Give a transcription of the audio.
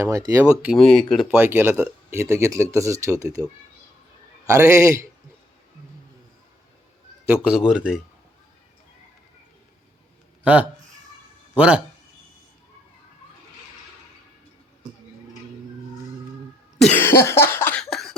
माहिती. हे बघ की मी इकडे पाय केला तर इथं घेतलं की तसंच ठेवते तो. अरे तो कसं गोरते. हा बरा.